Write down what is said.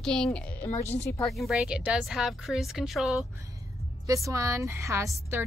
Emergency parking brake. It does have cruise control. This one has